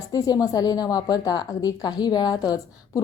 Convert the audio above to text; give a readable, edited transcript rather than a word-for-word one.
जास्तीचे मसाले न वापरता अगदी काही वेळातच.